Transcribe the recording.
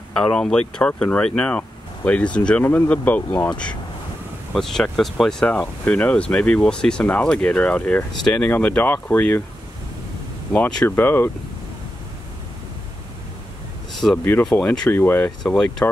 Out on Lake Tarpon right now. Ladies and gentlemen, the boat launch. Let's check this place out. Who knows, maybe we'll see some alligator out here. Standing on the dock where you launch your boat. This is a beautiful entryway to Lake Tarpon.